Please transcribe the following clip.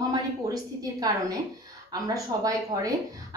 মহামারী পরিস্থিতির কারণে আমরা সবাই ঘরে।